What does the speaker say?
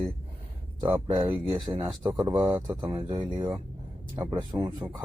તો આપણે આવી ગયા છીએ નાસ્તો કરવા. તો તમે જોઈ લ્યો આપણે શું શું.